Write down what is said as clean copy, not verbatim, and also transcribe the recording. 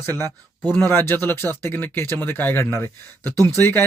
असेल ना, पूर्ण राज्याचं लक्ष असतं की नक्की ह्याच्यामध्ये काय घडणार आहे. तर तुमचंही काय?